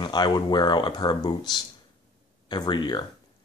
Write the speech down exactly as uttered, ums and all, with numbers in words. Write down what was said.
I would wear out a pair of boots every year.